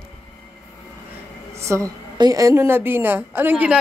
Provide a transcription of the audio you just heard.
So, ay, ano na, Bina? Anong ginagawa?